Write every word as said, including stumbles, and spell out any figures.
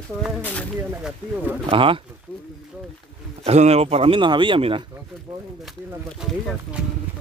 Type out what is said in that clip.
Eso es energía negativa. Ajá. Eso nuevo para mí no sabía, mira. Entonces vos invertís las baterías.